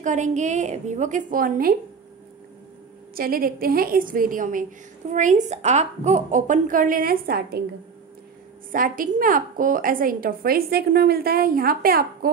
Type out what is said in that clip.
करेंगे वीवो के फ़ोन में, चलिए देखते हैं इस वीडियो में। तो फ्रेंड्स, आपको ओपन कर लेना है सेटिंग। सेटिंग में आपको ऐसा इंटरफेस देखने को मिलता है। यहाँ पे आपको